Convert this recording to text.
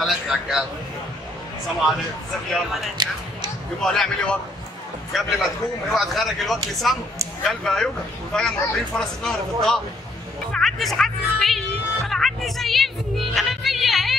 السلام عليكم، ازيك يا يما؟ يبقى نعمل إيه وقت؟ قبل ما تقوم اوعى تغرق الوكل سم، قلبي هيوجع، كفاية مربين فرس النهر في الدار. محدش حاسس بيا ولا حد شايفني، أنا فيا.